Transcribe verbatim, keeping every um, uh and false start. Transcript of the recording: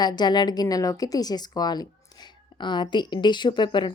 జల్లెడ గిన్నెలోకి తీసేసుకోవాలి. Tissue paper.